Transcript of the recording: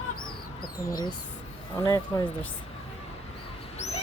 কত মরিচ, অনেক মরিচ ধরছে।